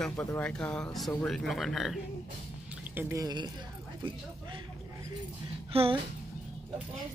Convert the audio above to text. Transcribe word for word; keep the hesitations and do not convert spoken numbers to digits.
For the right cause, so we're ignoring her. And then we, huh?